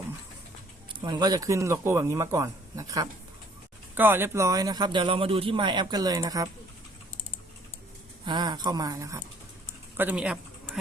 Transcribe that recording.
มันก็จะขึ้นโลโก้แบบนี้มาก่อนนะครับ ก็เรียบร้อยนะครับ เดี๋ยวเรามาดูที่ My App กันเลยนะครับ เข้ามานะครับ ก็จะมีแอป